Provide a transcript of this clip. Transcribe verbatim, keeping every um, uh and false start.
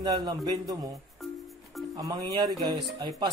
Ng bendo mo, ang mangyayari guys ay.